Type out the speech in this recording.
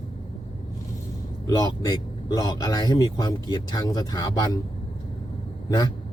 หลอกเด็กหลอกอะไรให้มีความเกลียดชังสถาบัน นะ